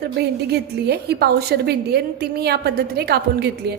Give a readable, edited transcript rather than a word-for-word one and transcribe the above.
तर भेंडी घेतली आहे, ही पावशेर भेंडी आहे आणि ती मी या पद्धतीने कापून घेतली आहे.